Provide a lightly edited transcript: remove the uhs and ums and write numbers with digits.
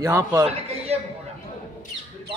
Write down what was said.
यहाँ पर।